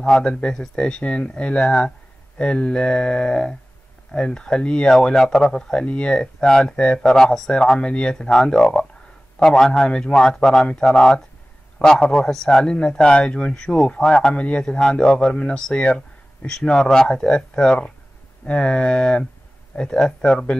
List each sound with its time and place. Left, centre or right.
0.0 s speech: centre